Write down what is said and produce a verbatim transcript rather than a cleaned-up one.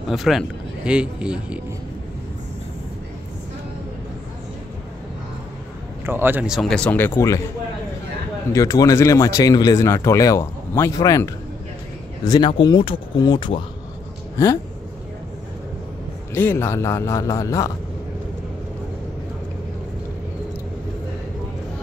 My friend, hey, hey, hey. Acha nisonge songe kule ndio tuone zile machain vile zinatolewa. My friend, zinakung'utwa kukung'utwa, eh? Le la la la la la.